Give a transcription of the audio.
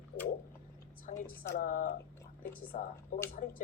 있고 상해치사나 학대치사 또는 살인죄.